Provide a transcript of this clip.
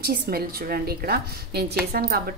Smell చూడండి. ఇక్కడ నేను చేశాను కాబట్టి.